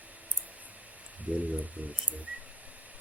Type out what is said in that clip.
Gelin arkadaşlar.